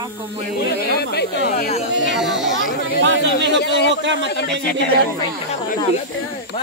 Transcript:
Pásenme eso que dejó cama también.